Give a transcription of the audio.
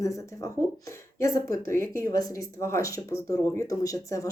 Знизити вагу. Я запитую, який у вас ріст, вага, що по здоров'ю, тому що це